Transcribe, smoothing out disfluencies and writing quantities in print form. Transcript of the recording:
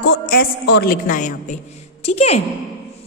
आपको S और लिखना है यहाँ पे, ठीक है।